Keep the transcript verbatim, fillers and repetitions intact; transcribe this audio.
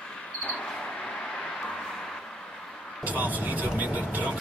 twaalf liter minder drank.